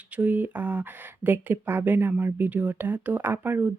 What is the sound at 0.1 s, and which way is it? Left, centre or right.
Speech, centre.